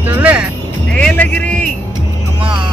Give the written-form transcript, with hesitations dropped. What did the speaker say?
சொல்லு ஏலகிரி. அம்மா.